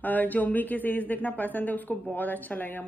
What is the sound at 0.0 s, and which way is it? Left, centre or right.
Speech, left.